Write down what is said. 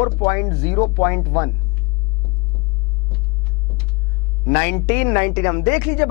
4.0.1 1999। देख लीजिए।